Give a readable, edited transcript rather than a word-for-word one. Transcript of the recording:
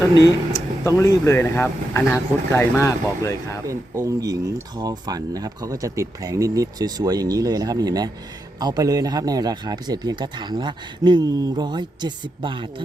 ต้นนี้ต้องรีบเลยนะครับ อนาคตไกลมากบอกเลยครับ เป็นองค์หญิงทอฝันนะครับเขาก็จะติดแผงนิดๆสวยๆอย่างนี้เลยนะครับนี่เห็นไหมเอาไปเลยนะครับในราคาพิเศษเพียงกระถางละ 170 บาท